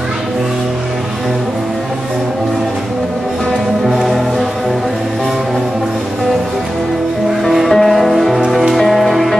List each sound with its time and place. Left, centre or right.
3.8 s music: centre
7.5 s music: centre